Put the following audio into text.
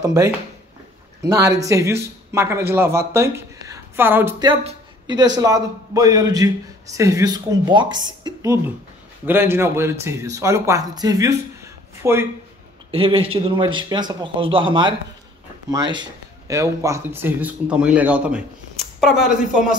Também na área de serviço, máquina de lavar tanque, varal de teto e desse lado, banheiro de serviço com box e tudo. Grande, né, o banheiro de serviço. Olha o quarto de serviço, foi revertido numa dispensa por causa do armário, mas é um quarto de serviço com tamanho legal também. Para maiores informações,